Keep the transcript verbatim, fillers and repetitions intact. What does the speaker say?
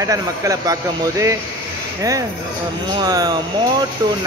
மேடான் மக்களை பார்க்கும்போது மோ டு.